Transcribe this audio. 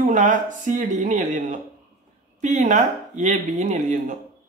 கியூனா சிடின்னு எழுதியிருந்தோம், பினா ஏபின்னு எழுதியிருந்தோம்.